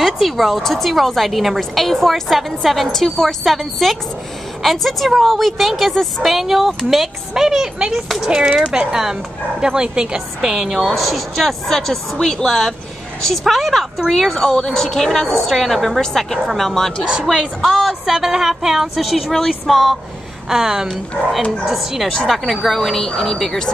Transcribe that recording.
Tootsie Roll. Tootsie Roll's ID number is A4772476. And Tootsie Roll, we think, is a Spaniel mix. Maybe some terrier, but we definitely think a Spaniel. She's just such a sweet love. She's probably about 3 years old, and she came in as a stray on November 2nd from El Monte. She weighs all of 7.5 pounds, so she's really small. And just, you know, she's not going to grow any bigger. So